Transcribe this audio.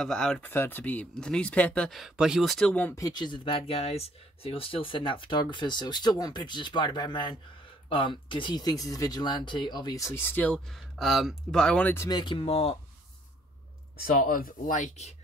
I would prefer to be the newspaper, but he will still want pictures of the bad guys, so he will still send out photographers, so he'll still want pictures of Spider-Batman, because he thinks he's a vigilante, obviously, still. But I wanted to make him more sort of like